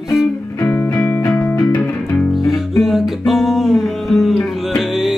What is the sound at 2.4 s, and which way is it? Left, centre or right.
Music, centre.